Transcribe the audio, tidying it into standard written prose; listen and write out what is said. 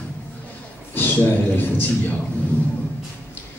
الشاعرة الفتية.